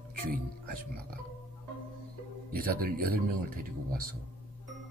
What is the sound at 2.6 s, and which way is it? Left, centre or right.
Speech, centre.